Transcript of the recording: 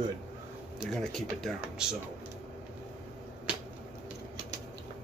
Good. They're going to keep it down. So.